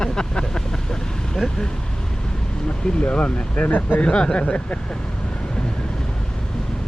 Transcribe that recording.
Maˇ tiˉ lehˬ laˇ mehˍ tehꞈ mehˍ peuˬ laˇ.